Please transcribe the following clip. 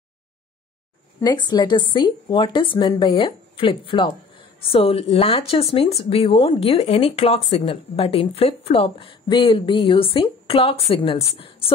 Next, let us see what is meant by a flip-flop. So latches means we won't give any clock signal, but in flip-flop we will be using clock signals. So